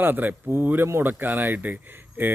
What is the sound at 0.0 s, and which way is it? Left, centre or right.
A man's voice, right.